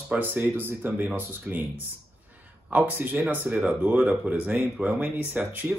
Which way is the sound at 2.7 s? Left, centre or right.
Right.